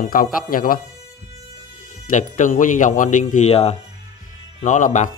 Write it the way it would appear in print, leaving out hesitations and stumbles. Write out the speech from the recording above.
Cao cấp nha các bác. Đặc trưng của những dòng Onding thì nó là bạc.